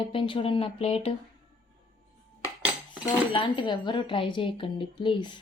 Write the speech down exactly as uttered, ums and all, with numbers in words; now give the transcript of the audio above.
అయిపోయింది చూడండి నా ప్లేటు. సో ఇలాంటివి ఎవ్వరూ ట్రై చేయకండి ప్లీజ్.